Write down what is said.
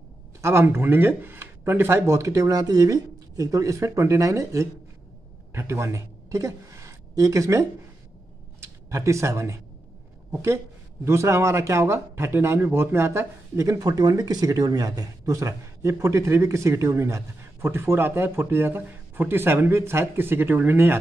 अब हम ढूंढेंगे 25 बहुत के टेबल में आती है, ये भी एक तो इसमें 29 है, एक 31 है, ठीक है, एक इसमें 37 है, ओके। दूसरा हमारा क्या होगा, 39 भी बहुत में आता है, लेकिन 41 भी किसी के टेबल में आता है। दूसरा ये 43 भी किसी के टेबल में नहीं आता, 44 आता है, 40 आता है, 47 भी शायद किसी के टेबल में नहीं आता।